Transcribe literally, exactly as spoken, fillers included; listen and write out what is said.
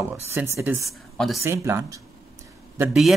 Since it is on the same plant, the D N